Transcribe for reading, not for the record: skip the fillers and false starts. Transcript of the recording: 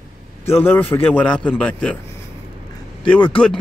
They'll never forget what happened back there. They were good.